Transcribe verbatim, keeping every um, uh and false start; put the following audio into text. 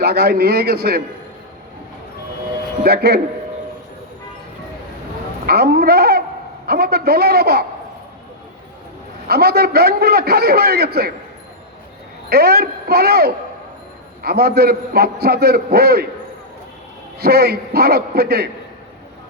জায়গায় নিয়ে গেছে। দেখেন, আমরা আমাদের ডলার অভাব, আমাদের ব্যাংকগুলো খালি হয়ে গেছে, এরপরেও আমাদের বাচ্চাদের বই সেই ভারত থেকে।